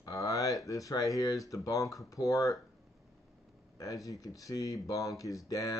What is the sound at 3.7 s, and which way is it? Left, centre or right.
Speech, left.